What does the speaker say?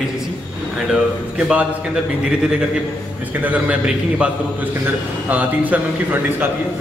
cc। And उसके बाद इसके अंदर भी धीरे धीरे करके इसके अंदर अगर मैं ब्रेकिंग की बात करूँ तो इसके अंदर 300 mm की फ्रंट डिस्क आती है।